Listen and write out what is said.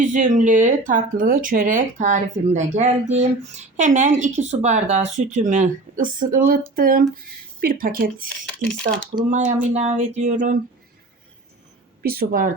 Üzümlü tatlı çörek tarifimle geldim. Hemen 2 su bardağı sütümü ılıttım. Bir paket instant kuru mayamı ilave ediyorum. Bir su bardağı.